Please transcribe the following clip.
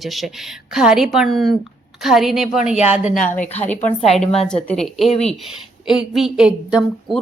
જશે. ખારીને પણ યાદ ના આવે, ખારી પણ સાઈડમાં જતી રહે એવી એકદમ.